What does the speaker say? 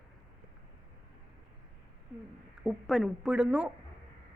ഉപ്പൻ ഉപ്പിടുന്നു.